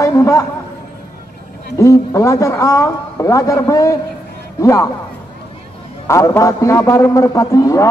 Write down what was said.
Ini Pak? Di belajar A, belajar B, ya. Apa kabar Merpati?